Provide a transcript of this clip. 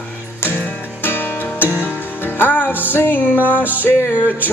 I've seen my share of